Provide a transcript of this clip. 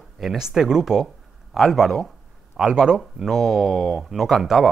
En este grupo, Álvaro no cantaba.